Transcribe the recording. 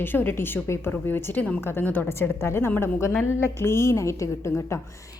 ശേഷം ഒരു tissue paper ഉപയോഗിച്ചിട്ട് നമുക്കതങ്ങ് തുടച്ചെടുത്താൽ നമ്മുടെ മുഖം നല്ല ക്ലീനായിട്ട് കിട്ടും കേട്ടോ.